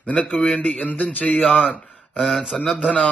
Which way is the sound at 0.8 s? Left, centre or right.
Left.